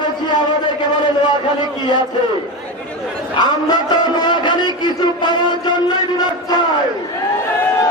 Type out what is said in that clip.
আমাদেরকে বলে নোয়াখালী কি আছে? আমরা তো নোয়াখালী কিছু পাওয়ার জন্যই বিভাগ চাই।